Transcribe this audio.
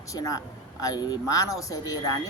ఈ మానవ శరీరాన్ని.